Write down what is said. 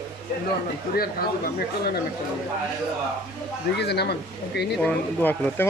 Lo, lo, courier kha du ba, mek to na, mek to. 2 KG naman. Okay, ini 2 kilo.